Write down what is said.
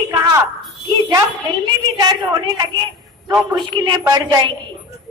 कहा कि जब दिल में भी दर्द होने लगे तो मुश्किलें बढ़ जाएंगी।